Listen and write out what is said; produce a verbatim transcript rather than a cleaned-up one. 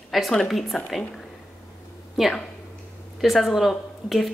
I just wanna beat something. You know, just as a little gift.